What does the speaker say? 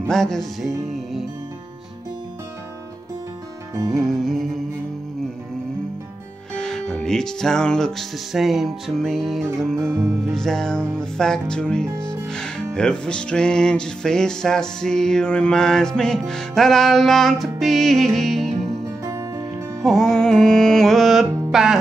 Magazines. And each town looks the same to me, the movies and the factories. Every stranger's face I see reminds me that I long to be homeward bound.